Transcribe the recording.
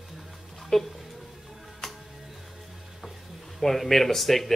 Oop. I made a mistake there.